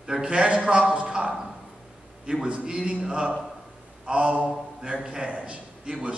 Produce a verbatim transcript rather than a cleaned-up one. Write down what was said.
Their cash crop was cotton. It was eating up all their cash. It was